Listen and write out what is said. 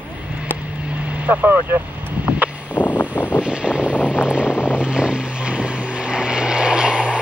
Sapphire Roger.